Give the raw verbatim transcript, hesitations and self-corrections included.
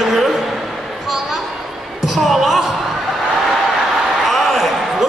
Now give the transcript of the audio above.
Girl? Paula. Paula. All right.